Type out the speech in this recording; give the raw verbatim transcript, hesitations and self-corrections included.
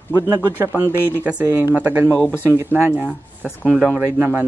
Good na good siya pang daily kasi matagal maubos yung gitna niya. Tapos kung long ride naman,